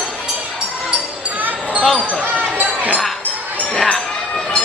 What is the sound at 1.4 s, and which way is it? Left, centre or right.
Basketball bounce, right.